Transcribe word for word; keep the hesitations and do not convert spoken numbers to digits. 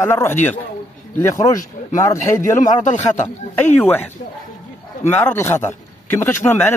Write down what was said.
على الروح ديالك. اللي خرج معرض الحياة ديالو معرض للخطر، اي واحد معرض للخطر كما كتشوفوا معنا.